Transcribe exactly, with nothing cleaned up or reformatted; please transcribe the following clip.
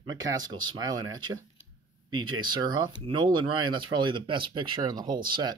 McCaskill smiling at you. B J Surhoff. Nolan Ryan, that's probably the best picture in the whole set.